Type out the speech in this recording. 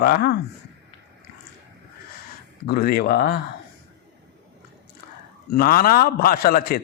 గురుదేవా, నానా భాషల చేత.